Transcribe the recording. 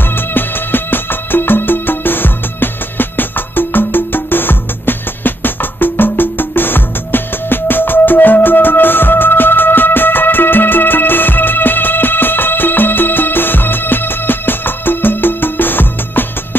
(no speech)